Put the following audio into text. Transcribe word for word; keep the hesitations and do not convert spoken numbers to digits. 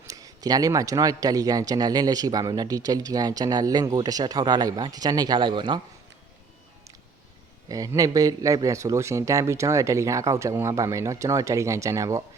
ဒီနားလေးမှာကျွန်တော်ရဲ့ Telegram channel link လည်းရှိပါမယ်နော်ဒီ Telegram channel link ကိုတစ်ချက်ထောက်ထားလိုက်ပါတစ်ချက်နှိပ်ထားလိုက်ပေါ့နော်အဲနှိပ်ပေးလိုက်ပြန်ဆိုလို့ရှိရင်တန်းပြီးကျွန်တော်ရဲ့ Telegram account တက်ဝင်သွားပါမယ်နော်ကျွန်တော်ရဲ့ Telegram channel ပေါ့။